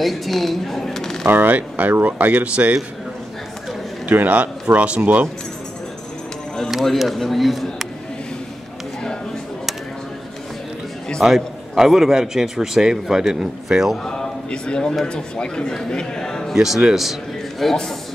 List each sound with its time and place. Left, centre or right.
0.0 s a woman's voice: centre
1.3 s speech: right
4.0 s speech: right
6.7 s a man's voice: centre
11.2 s a man's voice: centre
14.0 s a sound: centre
15.0 s speech: centre
16.5 s a man's voice: centre